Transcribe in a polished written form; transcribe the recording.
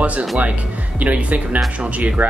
Wasn't like, you know, you think of National Geographic.